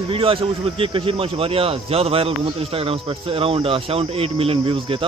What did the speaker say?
Video آسیو وٕچھمُت کہِ کٔشیٖرِ منٛز چھُ واریاہ زیادٕ وایرل گوٚمُت انسٹاگرامس پٮ۪ٹھ سُہ، around 7 to 8 million views گٔے تَتھ۔